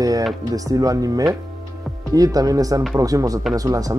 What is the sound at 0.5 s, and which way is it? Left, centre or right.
Speech, right.